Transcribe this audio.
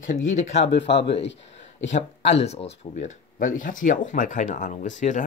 Kenne jede Kabelfarbe, ich habe alles ausprobiert. Weil ich hatte ja auch mal keine Ahnung, wisst ihr, da